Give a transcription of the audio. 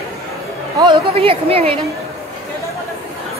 Oh, look over here. Come here, Hayden.